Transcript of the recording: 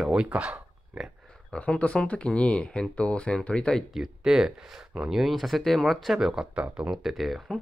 多いか。ね。ほんとその時に扁桃腺取りたいって言って、もう入院させてもらっちゃえばよかったと思ってて、本